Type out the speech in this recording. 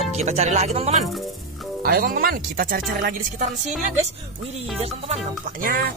Kita cari lagi teman-teman. Ayo teman-teman, kita cari-cari lagi di sekitaran sini ya guys. Wih, lihat teman-teman, nampaknya.